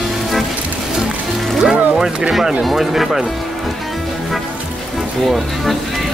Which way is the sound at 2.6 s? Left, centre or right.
Centre.